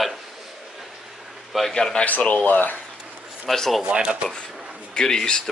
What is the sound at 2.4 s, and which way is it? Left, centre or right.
Speech, left.